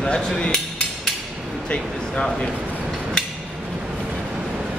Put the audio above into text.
Actually, let me take this out here.